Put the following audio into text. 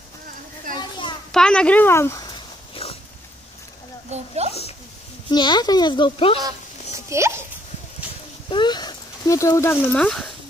Pa, nagrywam. GoPro? Nie, to nie jest GoPro. Ty? Nie, to już dawno mam.